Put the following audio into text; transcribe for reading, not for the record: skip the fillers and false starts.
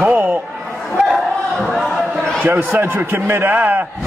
Caught. Joe Sedgwick in mid-air.